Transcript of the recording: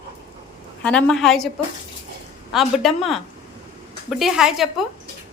Hanamma hi చెప్పు. బుడ్డమ్మ, బుడ్డి hi చెప్పు.